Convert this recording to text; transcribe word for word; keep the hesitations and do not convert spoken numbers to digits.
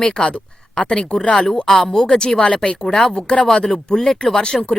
కాదు, అతని గుర్రాలు, ఆ మూగజీవాలపై కూడా ఉగ్రవాదులు బుల్లెట్లు వర్షం కురి.